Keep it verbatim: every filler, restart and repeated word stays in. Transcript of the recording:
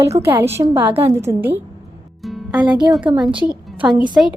మొక్కలకు కాల్షియం బాగా అందుతుంది. అలాగే ఒక మంచి ఫంగిసైడ్.